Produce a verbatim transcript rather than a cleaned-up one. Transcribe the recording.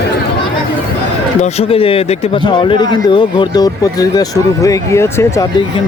দর্শকে যে দেখতে পাচ্ছেন, অলরেডি কিন্তু ঘোড়দৌড় প্রতিযোগিতা শুরু হয়ে গিয়েছে। চারদিকে কিন্তু।